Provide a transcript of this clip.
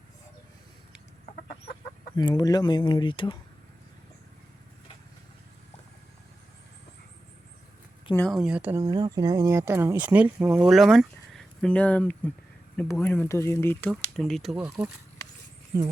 Wala may ano dito. Kinaon yata ng ano, kinain yata ng snail. Wala man. Nabuhay naman to yung dito. Dito ko ako.